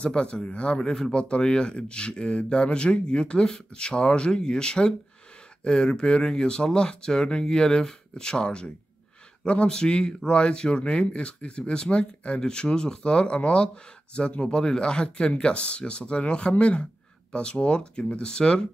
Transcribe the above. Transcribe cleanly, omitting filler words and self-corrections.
The battery، هعمل إيه في البطارية؟ Damaging يتلف، charging يشحن، repairing يصلح، turning يلف، charging. رقم 3، write your name، اكتب اسمك، and choose واختار a نقط that nobody لا أحد can guess يستطيع أن يخمنها. Password كلمة السر.